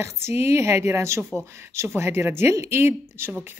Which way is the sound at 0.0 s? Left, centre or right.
Right.